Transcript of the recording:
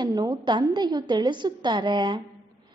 ತಂದೆಯು ತಿಳಿಸುತ್ತಾರೆ.